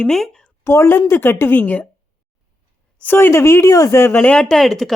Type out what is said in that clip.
பொளந்து கட்டுவீங்க. So இந்த வீடியோஸை விளையாட்டாக எடுத்துக்க.